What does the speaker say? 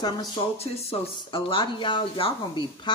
Summer solstice, so a lot of y'all gonna be